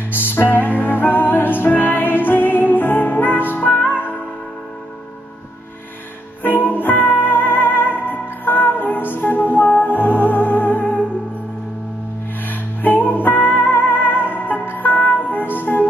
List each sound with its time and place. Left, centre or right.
0.1 s music: left
6.4 s music: left
12.4 s music: left